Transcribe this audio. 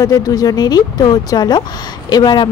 ওদের দুজনেরই। তো চলো এবার।